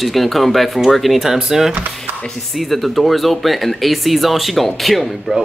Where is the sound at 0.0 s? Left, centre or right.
Centre.